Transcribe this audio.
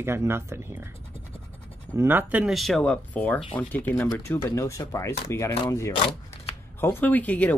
We got nothing here. Nothing to show up for on ticket number 2, but no surprise. We got it on 0. Hopefully we can get a